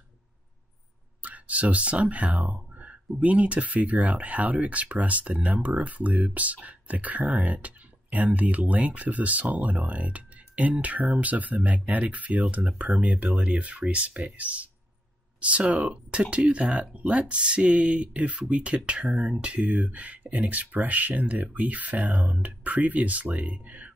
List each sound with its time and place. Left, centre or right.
1.2 s speech: right